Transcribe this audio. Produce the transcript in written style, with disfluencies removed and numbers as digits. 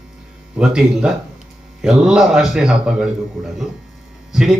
ವತಿಯಿಂದ ಎಲ್ಲ ರಾಷ್ಟ್ರೀಯ ಹಬ್ಬಗಳಿಗೂ ಕೂಡ ಸಿಡಿ.